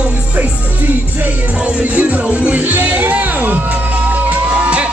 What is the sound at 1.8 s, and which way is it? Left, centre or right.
Music, right.